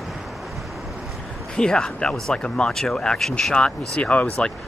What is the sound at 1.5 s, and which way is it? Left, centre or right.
Speech, centre.